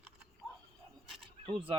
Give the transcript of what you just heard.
Тут.